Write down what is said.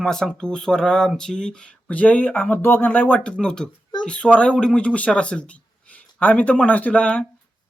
तुम्हाला सांगतो, स्वरा आमची म्हणजे आम्हा दोघांनाही वाटत नव्हतं की स्वरा एवढी म्हणजे हुशार असेल ती. आम्ही तर म्हणायचो तिला.